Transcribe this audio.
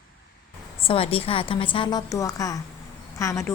สวัสดีค่ะ ธรรมชาติรอบตัวค่ะ พามาดู